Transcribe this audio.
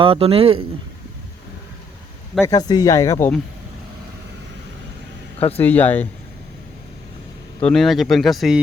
ตัวนี้ ได้คัสซีใหญ่ครับผม คัสซีใหญ่ ตัวนี้น่าจะเป็นคัสซี